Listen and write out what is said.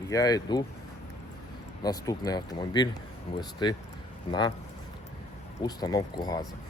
Я йду наступний автомобіль вести на установку газу.